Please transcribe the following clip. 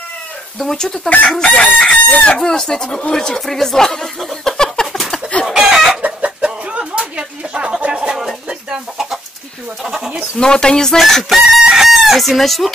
Думаю, что ты там загружаешь? Я забыла, что я тебе курочек привезла. Что, ноги отлежал? Сейчас я вам яиц дам. Пить у вас тут есть? Но вот они, знаешь, это, если начнут.